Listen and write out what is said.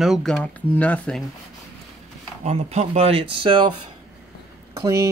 No gunk, nothing. On the pump body itself, clean.